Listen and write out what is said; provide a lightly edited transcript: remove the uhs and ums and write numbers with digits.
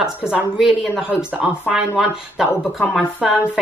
Because I'm really in the hopes that I'll find one that will become my firm